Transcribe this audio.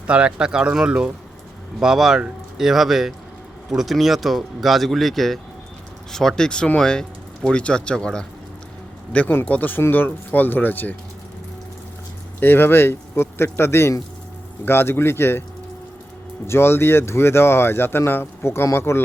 তার একটা কারণ হলো বাবার এভাবে প্রতিনিয়ত গাছগুলিকে সঠিক সময়ে পরিচর্যা করা। দেখুন কত সুন্দর ফল ধরেছে। এইভাবেই প্রত্যেকটা দিন গাছগুলিকে জল দিয়ে ধুয়ে দেওয়া হয় যাতে না পোকামাকড়।